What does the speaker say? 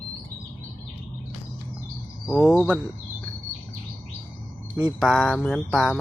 โอ้ มันมีปลาเหมือนปลา